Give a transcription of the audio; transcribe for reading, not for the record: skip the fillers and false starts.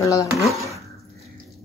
ഉള്ളതാണ്.